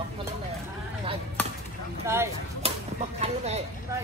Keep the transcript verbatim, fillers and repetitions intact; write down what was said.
Đây. Bật khăn này.